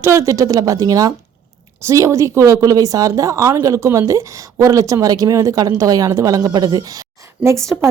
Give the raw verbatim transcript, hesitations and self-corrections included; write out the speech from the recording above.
மற்றொரு திட்டத்தில் பார்த்தீங்கன்னா சுய உதவி குழு குழுவை சார்ந்த ஆண்களுக்கும் வந்து ஒரு லட்சம் வரைக்குமே வந்து கடன் தொகையானது வழங்கப்படுது. நெக்ஸ்ட்.